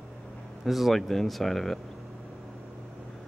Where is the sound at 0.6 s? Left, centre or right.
Centre.